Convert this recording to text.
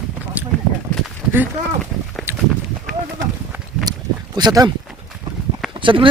কই সাদ্দাম? সাদ্দাম।